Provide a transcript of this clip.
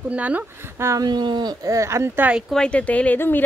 అంత ఎక్కువైతే తేలేదు. మీరు.